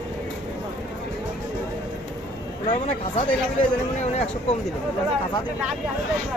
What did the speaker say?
ওনার মানে খাসা দেয় না বলে এই জন্য মনে হয় 100 কম দিল। খাসা দিল।